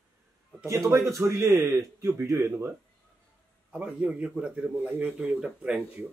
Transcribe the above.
के तपाईँको छोरीले त्यो भिडियो हेर्नुभयो? अब यो कुरातिर मलाई यो त्यो एउटा प्र्याङ्क थियो।